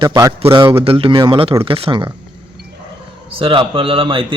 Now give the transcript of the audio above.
त्या पाठपुराव्याबद्दल तुम्ही आम्हाला थोडक्यात सांगा. सर, आपल्याला माहिती.